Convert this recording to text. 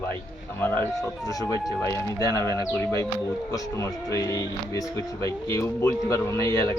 ভাই আমার আর 1700 বাচ্চা ভাই, আমি দেনা বেনা করি ভাই, বহুত কষ্ট মষ্ট এই বেশ করছি ভাই, কেউ বলতে পারবো না এই এলাকা।